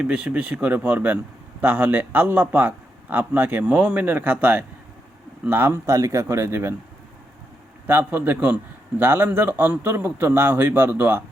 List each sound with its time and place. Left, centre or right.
0.0 s a man's voice: centre; by 6.7 s right
7.9 s a man's voice: right